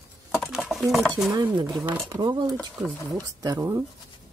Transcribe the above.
И начинаем нагревать проволочку с двух сторон.